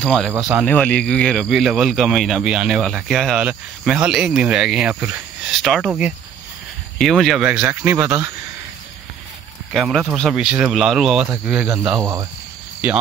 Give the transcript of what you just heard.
हमारे पास आने वाली है, क्योंकि रबी अव्वल का महीना भी आने वाला है। क्या हाल है, मैं हाल एक दिन रह गए या फिर स्टार्ट हो गया, ये मुझे अब एग्जैक्ट नहीं पता। कैमरा थोड़ा सा पीछे से ब्लर हुआ हुआ था क्योंकि गंदा हुआ हुआ है। यहाँ।